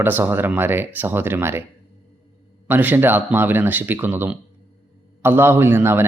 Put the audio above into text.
സഹോദരന്മാരെ, സഹോദരിമാരെ, മനുഷ്യന്റെ ആത്മാവിനെ നശിപ്പിക്കുന്നതും അള്ളാഹുവിൽ നിന്ന് അവനെ